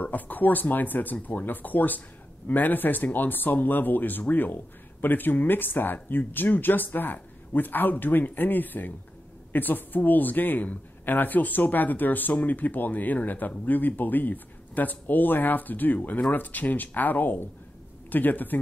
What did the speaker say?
Of course, mindset's important. Of course, manifesting on some level is real. But if you mix that, you do just that without doing anything, it's a fool's game. And I feel so bad that there are so many people on the internet that really believe that's all they have to do, and they don't have to change at all to get the things.